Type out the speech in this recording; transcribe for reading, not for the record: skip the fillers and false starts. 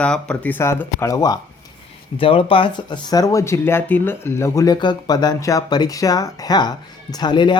प्रतिसाद कळवा. जवळपास सर्व जिल्ह्यातील लघुलेखक पदांच्या परीक्षा ह्या झालेल्या.